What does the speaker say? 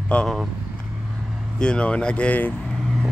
You know, and I gave.